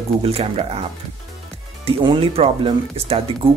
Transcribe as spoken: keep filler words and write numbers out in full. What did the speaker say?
Google Camera app. The only problem is that the Google